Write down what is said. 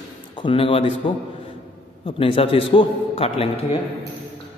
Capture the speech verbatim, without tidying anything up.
खोलने के बाद इसको अपने हिसाब से इसको काट लेंगे, ठीक है।